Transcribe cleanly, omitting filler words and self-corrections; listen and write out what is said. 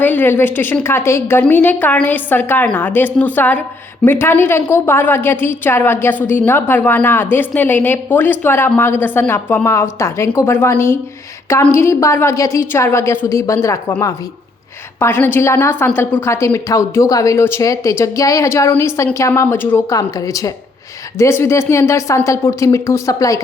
આવેલ railway station ખાતે ગરમીને કારણે સરકારના આદેશ અનુસાર મીઠાની રેન્કો 12 વાગ્યાથી 4 વાગ્યા સુધી ન ભરવાના આદેશને લઈને પોલીસ દ્વારા માર્ગદર્શન આપવામાં આવતા રેન્કો ભરવાની કામગીરી 12 વાગ્યાથી 4 વાગ્યા સુધી બંધ રાખવામાં આવી. પાટણ જિલ્લાના સાંતલપુર ખાતે મીઠા ઉદ્યોગ આવેલો છે. તે જગ્યાએ હજારોની સંખ્યામાં મજૂરો કામ કરે છે. દેશ વિદેશની અંદર સાંતલપુરથી મીઠું સપ્લાય.